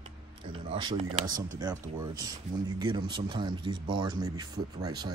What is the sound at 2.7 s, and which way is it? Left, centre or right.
Speech, centre.